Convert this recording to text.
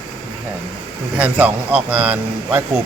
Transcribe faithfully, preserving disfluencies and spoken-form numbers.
แผนแผนสองออกงานไหว้ครู